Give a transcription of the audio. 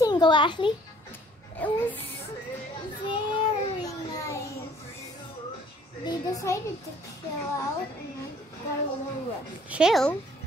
Go, Ashley? It was very nice. They decided to chill out and got a little rest. Chill?